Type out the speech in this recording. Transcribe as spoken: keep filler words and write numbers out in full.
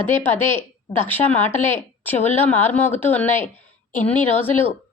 పదే పదే దక్ష మాటలే చెవుల్లో మారుమోగుతూ ఉన్నాయి. ఇన్ని రోజులు.